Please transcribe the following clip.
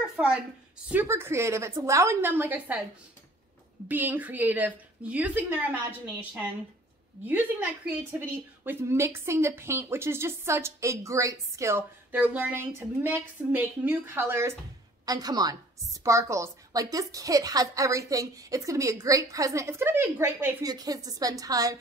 Fun, super creative. It's allowing them, like I said, being creative, using their imagination, using that creativity with mixing the paint, which is just such a great skill. They're learning to mix, make new colors, and come on, sparkles. Like, this kit has everything. It's gonna be a great present. It's gonna be a great way for your kids to spend time.